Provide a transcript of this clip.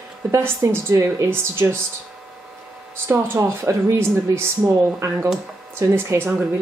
The best thing to do is to just start off at a reasonably small angle. So in this case I'm going to be